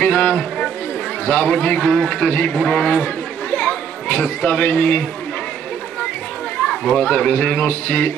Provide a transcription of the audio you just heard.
Skupina závodníků, kteří budou představeni bohaté veřejnosti.